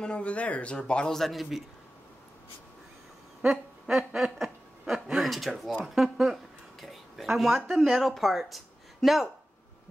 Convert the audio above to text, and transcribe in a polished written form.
Over there. Is there bottles that need to be? We're gonna teach how to vlog. Okay. I want the middle part. No.